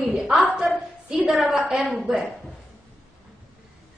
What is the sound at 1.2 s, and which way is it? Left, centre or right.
Child singing, centre.